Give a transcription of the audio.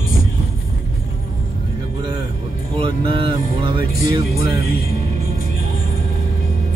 Takže bude odpoledne nebo na večer, bude víc.